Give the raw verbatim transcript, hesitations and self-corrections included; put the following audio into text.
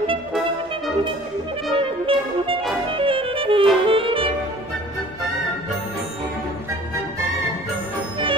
(no speech)